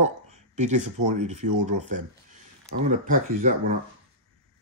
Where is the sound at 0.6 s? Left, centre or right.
Centre.